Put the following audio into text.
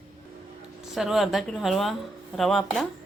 सर्व अर्धा किलो रवा आपला.